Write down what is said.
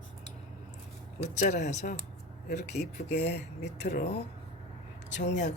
웃자라서 이렇게 이쁘게 밑으로 정리하고.